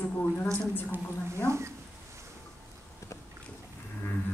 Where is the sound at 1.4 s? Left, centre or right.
Right.